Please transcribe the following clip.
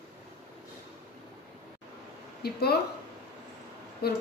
இப்போ ஒரு